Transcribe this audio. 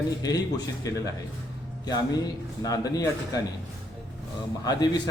हेही घोषित केलेलं आहे की आम्ही नांदणी या ठिकाणी महादेवी.